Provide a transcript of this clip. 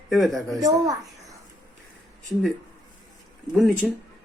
Evet arkadaşlar. Bir de o var. Şimdi bunun için